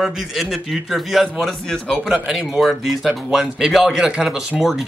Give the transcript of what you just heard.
Of these in the future. If you guys want to see us open up any more of these type of ones, maybe I'll get a kind of a smorgasbord.